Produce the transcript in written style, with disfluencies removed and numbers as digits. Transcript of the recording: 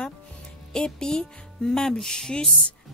Epi, m ap jis.